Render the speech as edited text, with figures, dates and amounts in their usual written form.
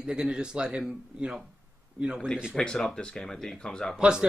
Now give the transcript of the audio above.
They're going to just let him, win I think he picks it up this game. I think he comes out. Plus,